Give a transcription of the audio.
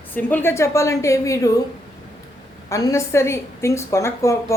సింపుల్గా చెప్పాలంటే వీరు అన్నెసరీ థింగ్స్.